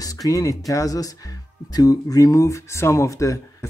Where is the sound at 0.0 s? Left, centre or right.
Centre.